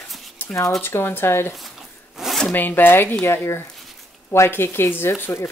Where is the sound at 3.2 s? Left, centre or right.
Left.